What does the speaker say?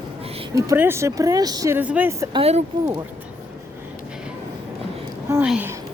І преш, і преш через весь аеропорт. Ой.